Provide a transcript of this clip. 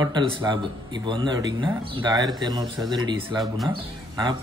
Total slab இப்போ வந்து அப்படின்னா இந்த 1200 சதுரடி ஸ்லாப்னா.